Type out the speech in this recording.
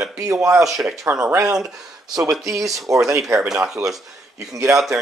To be a while? Should I turn around? So with these, or with any pair of binoculars, you can get out there.